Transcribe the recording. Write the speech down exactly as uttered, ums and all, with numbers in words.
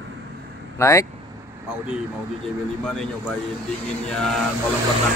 Naik Maudi, Maudi J B lima nih, nyobain dinginnya kolam renang.